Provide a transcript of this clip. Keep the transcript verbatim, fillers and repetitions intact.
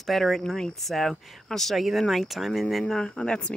Better at night, so I'll show you the nighttime, and then, uh, oh, that's me.